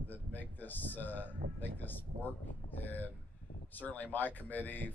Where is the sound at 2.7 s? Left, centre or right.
Left.